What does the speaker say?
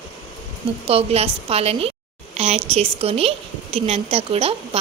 ముప్పావు గ్లాస్ పాలని యాడ్ చేసుకొని దీన్నంతా కూడా.